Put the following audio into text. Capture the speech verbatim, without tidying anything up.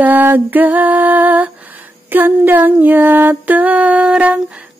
Gagah, kandangnya terang.